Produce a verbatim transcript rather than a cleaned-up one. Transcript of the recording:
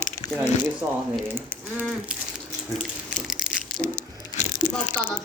그냥 이게 써, 네. 음. 맞다, 나.